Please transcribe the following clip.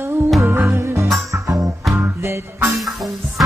Words that people.